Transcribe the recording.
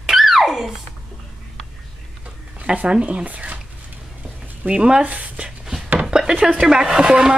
Guys! That's not an answer. We must put the toaster back before my